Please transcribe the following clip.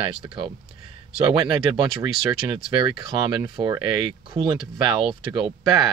The code. So I went and I did a bunch of research, and it's very common for a coolant valve to go bad.